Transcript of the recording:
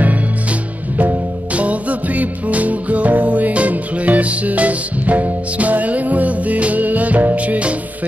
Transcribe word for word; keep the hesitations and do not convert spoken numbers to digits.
All the people going places, smiling with the electric.